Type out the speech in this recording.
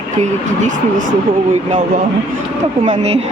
Які дійсно заслуговують на увагу. Так у мене.